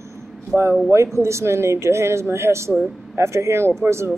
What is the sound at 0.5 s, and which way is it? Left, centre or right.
Speech, right.